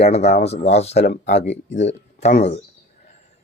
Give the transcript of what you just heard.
ആണ് വാസസ്ഥലം ആക്കി ഇത് തന്നത്.